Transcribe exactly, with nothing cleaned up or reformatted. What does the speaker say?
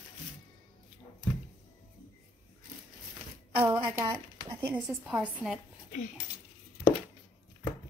Oh, I got, I think this is parsnip.